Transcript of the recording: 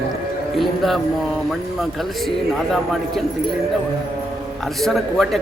ಇಲ್ಲಿಂದ ಮಣ್ಣು ಕಲಸಿ ನಾದ ಮಾಡ್ಕ್ಯಂತ ಇಲ್ಲಿಂದ ಅರಸರ ಕೋಟೆ.